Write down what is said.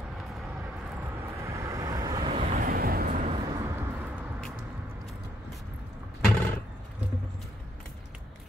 (no speech)